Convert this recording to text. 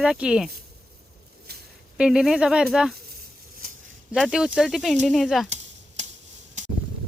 जा की पेंडी नाही, जा बाहेर जा, जा ती उचल ती पेंडी नाही जा.